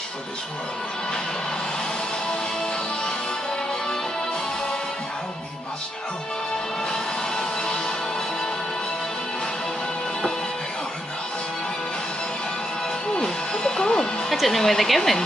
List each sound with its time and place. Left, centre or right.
6.9 s music: centre
13.1 s music: centre
14.3 s speech: centre